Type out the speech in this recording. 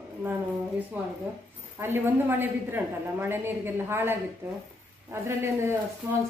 ನಾನು ಯೂಸ್ ಮಾಡೋದು. ಅಲ್ಲಿ ಒಂದು ಮಳೆ ಬಿದ್ದರೆ ಉಂಟಲ್ಲ, ಮಳೆ ನೀರಿಗೆಲ್ಲ ಹಾಳಾಗಿತ್ತು. ಅದರಲ್ಲಿ ಒಂದು ಸ್ಮಾಲ್.